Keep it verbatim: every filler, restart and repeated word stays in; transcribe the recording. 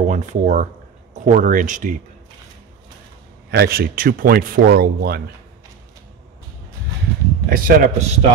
One four quarter inch deep. Actually two point four oh one. I set up a stop.